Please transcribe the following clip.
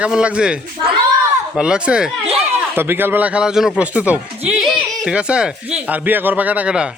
কেমন লাগছে? ভালো লাগছে? তো বিকালবেলা খেলার জন্য প্রস্তুত হও, ঠিক আছে? আর বিয়ে করবা কেটা কেটা?